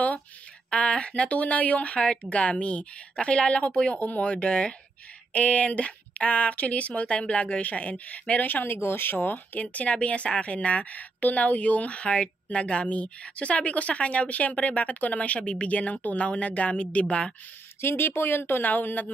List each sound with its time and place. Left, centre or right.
0.7 s speech: left
8.7 s speech: left
17.7 s speech: left